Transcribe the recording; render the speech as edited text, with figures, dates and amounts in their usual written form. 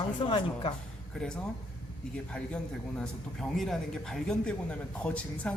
왕성하니까. 그래서 이게 발견되고 나서 또 병이라는 게 발견되고 나면 더 증상이.